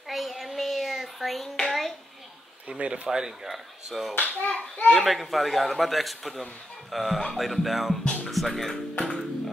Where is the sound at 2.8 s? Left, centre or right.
Right.